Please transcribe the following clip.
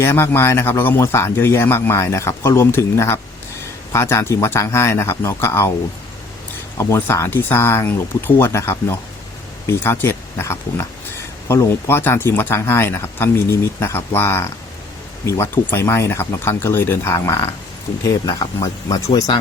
แยะมากมายนะครับ แล้วก็มวลสารเยอะแยะมากมายนะครับ ก็รวมถึงนะครับ พระอาจารย์ทีมวัดช้างให้นะครับเนาะก็เอา มวลสารที่สร้างหลวงปู่ทวดนะครับเนาะ ปี 97 นะครับผมนะ เพราะอาจารย์ทีมวัดช้างให้นะครับ ท่านมีนิมิตนะครับว่า มีวัตถุไฟไหม้นะครับเนาะท่านก็เลยเดินทางมากรุงเทพนะครับ มาช่วยสร้าง